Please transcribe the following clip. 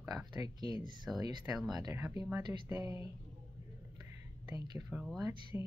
After kids. So you're still mother. Happy Mother's Day. Thank you for watching.